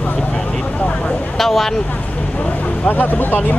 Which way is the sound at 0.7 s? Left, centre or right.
Left.